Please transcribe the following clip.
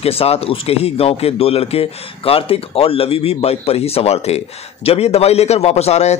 के साथ उसके ही गांव के दो लड़के कार्तिक और लवी भी बाइक पर ही सवार थे। जब ये दवाई लेकर वापस आ रहे